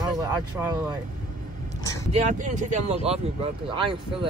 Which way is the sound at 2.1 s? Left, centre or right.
Right.